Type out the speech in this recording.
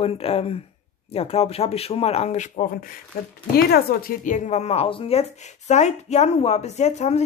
Und ja, glaube ich, habe ich schon mal angesprochen. Jeder sortiert irgendwann mal aus. Und jetzt, seit Januar bis jetzt, haben sich